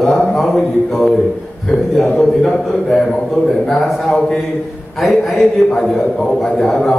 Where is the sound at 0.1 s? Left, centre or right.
Centre.